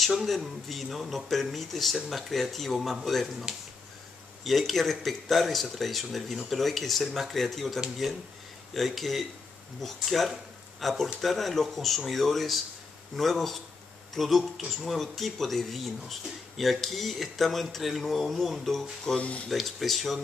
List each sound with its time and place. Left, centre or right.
0.0 s speech: centre
4.5 s speech: centre
19.1 s speech: left
19.5 s speech: centre